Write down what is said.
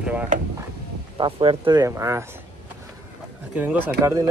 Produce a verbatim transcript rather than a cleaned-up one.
Va. Está fuerte de más. Es que vengo a sacar dinero.